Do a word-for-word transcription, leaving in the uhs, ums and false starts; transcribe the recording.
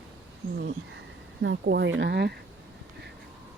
นี่ น่ากลัวอยู่นะ